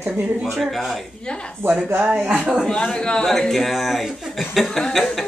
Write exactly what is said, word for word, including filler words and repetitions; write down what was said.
What Community Church. a guy. Yes. What a guy. What a guy. What a guy.